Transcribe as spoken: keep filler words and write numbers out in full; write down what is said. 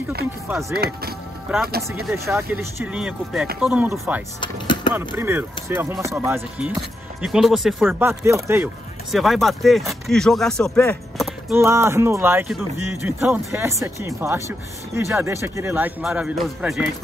O que eu tenho que fazer pra conseguir deixar aquele estilinho com o pé que todo mundo faz? Mano, primeiro, você arruma sua base aqui. E quando você for bater o tail, você vai bater e jogar seu pé lá no like do vídeo. Então desce aqui embaixo e já deixa aquele like maravilhoso pra gente.